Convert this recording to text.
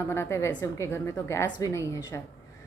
बनाते हैं। वैसे उनके घर में तो गैस भी नहीं है शायद।